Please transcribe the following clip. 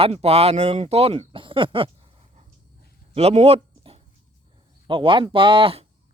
านป่าหนึ่งต้น ละมุด ผักหวานป่า